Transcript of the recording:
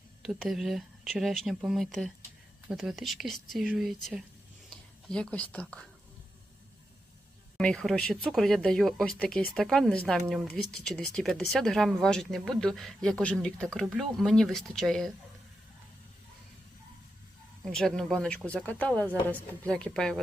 Тут вже черешня помита, от водички стіжується. Якось так. Мої хороші, цукор я даю ось такий стакан, не знаю, в ньому 200 чи 250 грам, важить не буду. Я кожен рік так роблю, мені вистачає. Вже одну баночку закатала, зараз закипає.